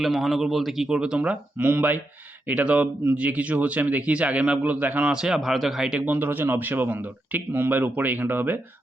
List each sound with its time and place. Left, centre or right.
0.0 s a man's voice: centre
0.9 s speech: centre
1.2 s a man's voice: right
5.1 s a man's voice: centre
6.0 s speech: right